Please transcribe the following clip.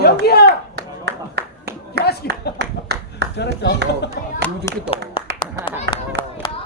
영기야! 자식이. 잘했죠? 기분 좋겠다.